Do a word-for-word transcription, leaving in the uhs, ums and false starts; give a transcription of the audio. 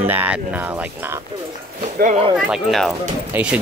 That, no, like, nah. Like, no. They should.